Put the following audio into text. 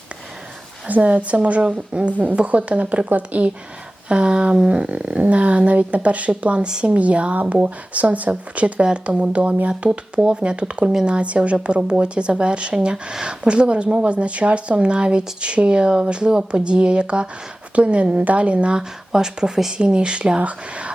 Це може виходити, наприклад, і навіть на перший план сім'я, бо сонце в четвертому домі, а тут повня, тут кульмінація вже по роботі, завершення. Можливо, розмова з начальством навіть, чи важлива подія, яка вплине далі на ваш професійний шлях.